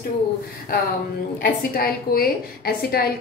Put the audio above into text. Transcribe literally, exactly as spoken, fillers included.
To um, acetyl CoA, acetyl.